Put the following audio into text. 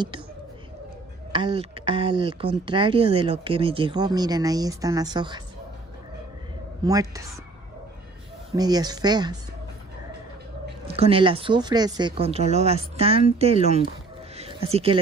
Al contrario de lo que me llegó, miren, ahí están las hojas muertas, medias feas. Con el azufre se controló bastante el hongo. Así que